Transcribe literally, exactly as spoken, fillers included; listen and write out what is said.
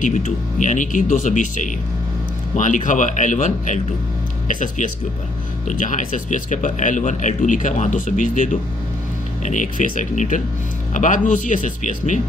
T B to, यानी कि दो सौ बीस चाहिए। वहाँ लिखा हुआ L one L two S S P S के ऊपर, तो जहाँ S S P S के ऊपर L one L two लिखा है वहाँ दो सौ बीस दे दो, यानी एक फेस एक न्यूट्रल। अब बाद में उसी S S P S में।